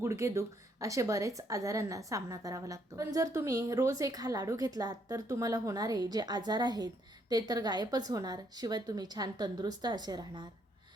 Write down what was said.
गुडघेदुख असे बरेच आजारांना सामना करावा लागतो. पण जर तुम्ही रोज एक हा लाडू घेतला तर तुम्हाला होणारे जे आजार आहेत ते तर गायबच होणार, शिवाय तुम्ही छान तंदुरुस्त असे राहणार.